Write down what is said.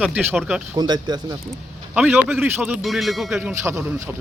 কান্তি সরকার। কোন দায়িত্বে আছেন আপনি? আমি জলপাইগুড়ি সদর দলিল লেখক একজন সাধারণ সদস্য।